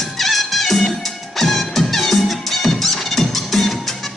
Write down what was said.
(no speech)